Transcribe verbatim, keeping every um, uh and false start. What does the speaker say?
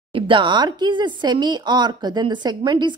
If the arc is a semi-arc, then the segment is